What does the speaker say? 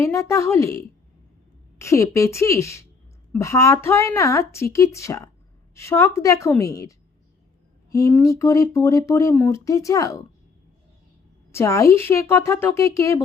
না তাহলে? খেপেছিস? ভাত হয় না চিকিৎসা, শখ দেখো মেয়ের। এমনি করে পড়ে পড়ে মরতে চাও? চাই সে কথা তোকে কে?